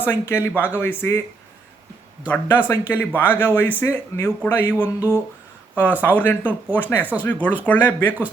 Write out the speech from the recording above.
ಸಂಖ್ಯೆಯಲ್ಲಿ ಭಾಗವಹಿಸಿ, ದೊಡ್ಡ ಸಂಖ್ಯೆಯಲ್ಲಿ ಭಾಗವಹಿಸಿ ನೀವು ಕೂಡ ಈ ಒಂದು 1800 ಪೋಸ್ಟ್ನ ಯಶಸ್ವಿಗೊಳಿಸ್ಕೊಳ್ಳೇಬೇಕು.